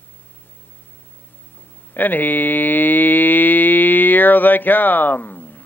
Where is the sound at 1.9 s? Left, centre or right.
Left.